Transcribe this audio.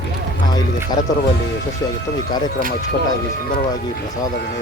ಇಲ್ಲಿಗೆ ಕರೆತರುವಲ್ಲಿ ಯಶಸ್ವಿಯಾಗಿತ್ತು. ಈ ಕಾರ್ಯಕ್ರಮ ಅಚ್ಚುಕಟ್ಟಾಗಿ, ಸುಂದರವಾಗಿ ಪ್ರಸಾದ.